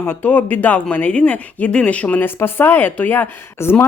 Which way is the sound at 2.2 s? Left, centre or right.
Left.